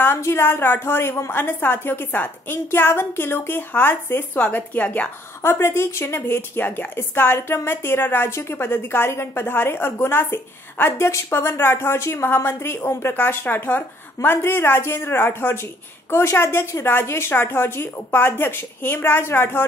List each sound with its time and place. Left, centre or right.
0.0 s a woman's voice: left
5.4 s a woman's voice: left